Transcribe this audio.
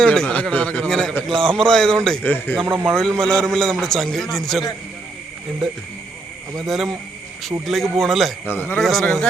ഇങ്ങനെ ഗ്ലാമർ ആയതുകൊണ്ട് നമ്മുടെ മഴവിൽ മനോരമയിലെ നമ്മുടെ ചങ്ക് ജിനിച്ചത് ഉണ്ട്. അപ്പൊ എന്തായാലും ഷൂട്ടിലേക്ക് പോകണല്ലേ?